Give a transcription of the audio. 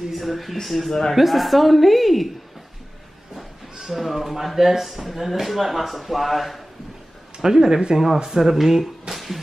These are the pieces that I got. This is so neat. So my desk, and then this is like my supply. Oh, you got everything all set up neat.